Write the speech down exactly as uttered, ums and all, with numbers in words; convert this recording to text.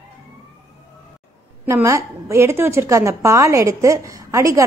நம்ம எடுத்து வச்சிருக்க அந்த பால் எடுத்து அடி.